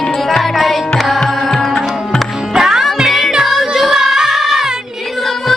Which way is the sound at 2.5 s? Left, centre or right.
Centre.